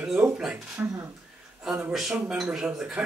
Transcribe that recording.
The opening. And there were some members of the